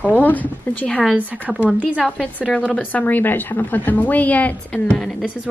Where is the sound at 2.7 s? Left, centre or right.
Left.